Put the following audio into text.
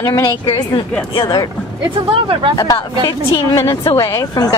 Gunderman Acres, and the other. It's a little bit rougher. About 15 minutes away from